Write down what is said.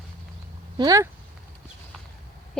เงะ